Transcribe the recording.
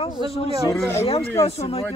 Загулял. А я вам сказала, что он уйдет.